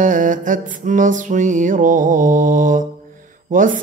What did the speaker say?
مصيرا.